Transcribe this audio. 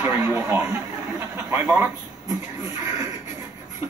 Declaring war on. My bollocks?